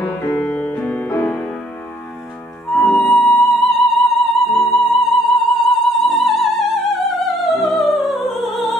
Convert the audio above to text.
(no speech)